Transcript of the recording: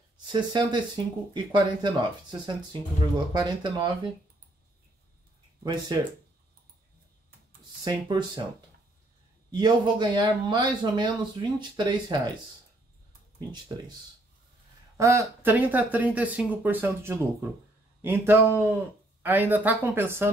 65,49. 65,49 vai ser 100%. E eu vou ganhar mais ou menos R$ 23. 23. Ah, 30 a 35% de lucro. Então, ainda está compensando.